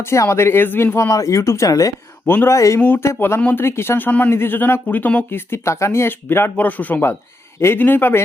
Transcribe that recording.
আমাদের SB informer YouTube চ্যানেলে। বন্ধুরা, এই মুহূর্তে প্রধানমন্ত্রী কিষাণ সম্মান নিধি যোজনা 20তম কিস্তির টাকা নিয়ে বিরাট বড় সুসংবাদ। এই দিনেই পাবেন।